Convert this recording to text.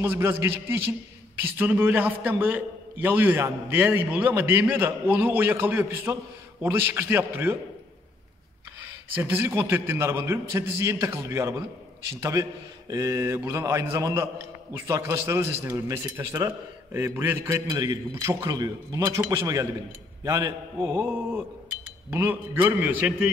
Biraz geciktiği için pistonu böyle hafiften böyle yalıyor yani. Değer gibi oluyor ama değmiyor da onu o yakalıyor piston. Orada şıkırtı yaptırıyor. Sentezini kontrol ettiğinde arabanın diyorum. Sentezi yeni takıldı diyor arabanın. Şimdi tabii buradan aynı zamanda usta arkadaşlara da sesleniyorum, meslektaşlara. Buraya dikkat etmeleri gerekiyor. Bu çok kırılıyor. Bunlar çok başıma geldi benim. Yani oho, bunu görmüyor. Senteye